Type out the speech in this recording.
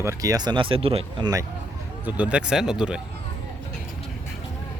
এবার কি আছে না আছে দূরে আর নাই, যদ্দূর দেখছেন ও দূরে।